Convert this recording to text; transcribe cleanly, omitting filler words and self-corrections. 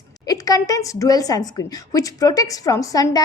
It contains dual sunscreen, which protects from sun damage.